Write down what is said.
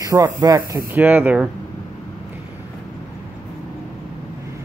Truck back together.